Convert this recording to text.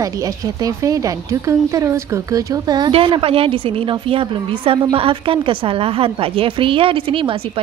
Di SCTV dan dukung terus Gogo Coba. Dan nampaknya di sini Novia belum bisa memaafkan kesalahan Pak Jeffrey ya. Di sini masih.